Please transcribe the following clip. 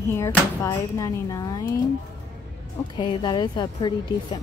Here for $5.99. Okay, that is a pretty decent